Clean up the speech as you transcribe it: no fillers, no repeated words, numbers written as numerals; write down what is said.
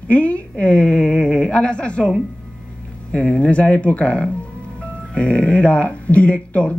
Y a la sazón, en esa época era director.